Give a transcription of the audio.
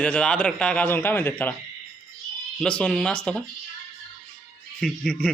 त्याच्यात अद्रक टाक, अजून काय म्हणतात त्याला, लसूण असतो का?